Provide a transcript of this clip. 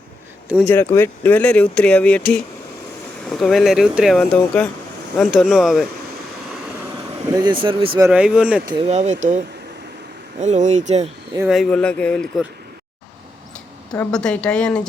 તો હું જરાક વેલેરી ઉતરી આવી હેઠી. હું કહું વેલેરી ઉતરી આવવા તો હું કા વાંધો ન આવે. પણ જે સર્વિસ વાળો આવ્યો નથી, હવે આવે તો હાલો હું જ્યાં એ આવ્યો લાગે ઓલી કોર. તો આ બધા ટાયરની.